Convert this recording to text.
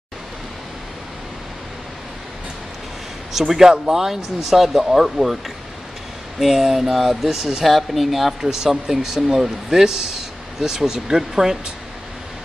So we got lines inside the artwork, and this is happening after something similar to this. This was a good print.